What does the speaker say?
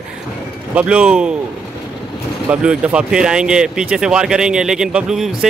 बबलू एक दफ़ा फिर आएंगे, पीछे से वार करेंगे, लेकिन बबलू से।